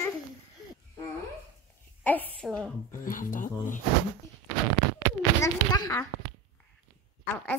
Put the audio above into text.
أسو. نفتحها. أو.